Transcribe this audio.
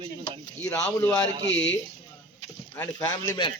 ఈ రాములు వారికి ఆయన ఫ్యామిలీ మ్యాన్.